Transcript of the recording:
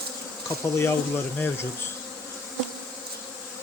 Kapalı yavruları mevcut.